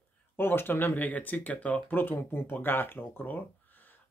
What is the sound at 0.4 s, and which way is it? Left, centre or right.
Speech, left.